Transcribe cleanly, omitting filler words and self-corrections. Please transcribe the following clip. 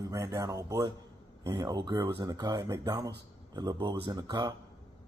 We ran down on boy, and old girl was in the car at McDonald's. That little boy was in the car.